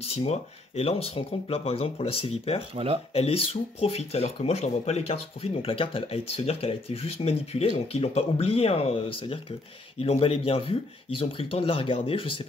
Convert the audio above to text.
6 mois. Et là, on se rend compte, là, par exemple, pour la Seviper, voilà, elle est sous profit, alors que moi, je n'envoie pas les cartes sous profit. Donc la carte, elle a été, se dire qu'elle a été juste manipulée. Donc ils l'ont pas oublié, hein, c'est-à-dire qu'ils l'ont bel et bien vu. Ils ont pris le temps de la regarder. Je sais